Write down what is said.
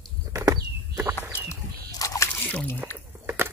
Strong.